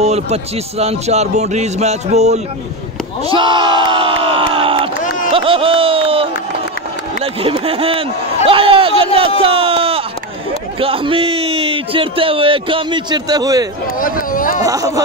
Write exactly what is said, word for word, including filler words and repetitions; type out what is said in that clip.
Ball पच्चीस run, चार boundaries, match ball shot lucky man आया गंडासा। कामी चिरते हुए, कामी चिरते हुए।